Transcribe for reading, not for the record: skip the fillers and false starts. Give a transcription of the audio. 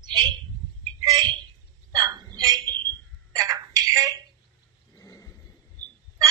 Hey, hey, stop, hey, stop, hey.